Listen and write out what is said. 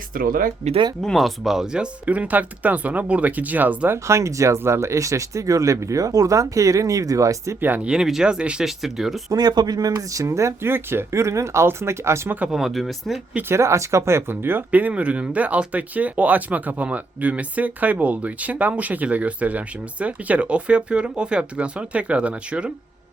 Ekstra olarak bir de bu mouse'u bağlayacağız. Ürünü taktıktan sonra buradaki cihazlar hangi cihazlarla eşleştiği görülebiliyor. Buradan Pair a New Device deyip, yani yeni bir cihaz eşleştir diyoruz. Bunu yapabilmemiz için de diyor ki ürünün altındaki açma kapama düğmesini bir kere aç kapa yapın diyor. Benim ürünümde alttaki o açma kapama düğmesi kaybolduğu için ben bu şekilde göstereceğim şimdi size. Bir kere off yapıyorum. Off yaptıktan sonra tekrardan açıyorum.